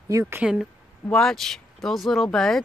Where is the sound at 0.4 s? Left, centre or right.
Centre.